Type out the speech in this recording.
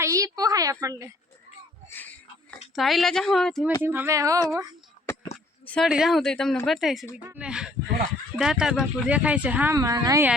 ઈ પોહાય આપણને. તો આઈલા જાઉં હવે ધીમે ધીમે. હવે હો. સડી જાઉં તો તમને બતાવીશ બીજું. ને દાતાર બાપુ દેખાય છે. હા માં અહીંયા.